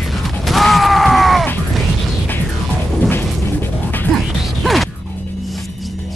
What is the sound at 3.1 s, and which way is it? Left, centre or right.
Music, left.